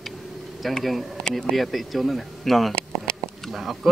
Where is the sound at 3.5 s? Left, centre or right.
Centre.